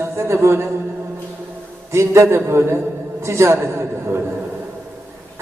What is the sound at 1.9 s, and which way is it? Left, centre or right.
A man's voice, right.